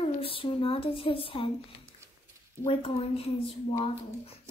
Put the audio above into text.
Rooster nodded his head, wiggling his wattle.